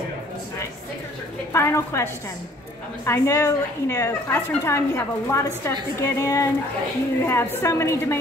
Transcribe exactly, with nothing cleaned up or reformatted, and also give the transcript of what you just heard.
Final question. I know, you know, classroom time, you have a lot of stuff to get in. You have so many demands.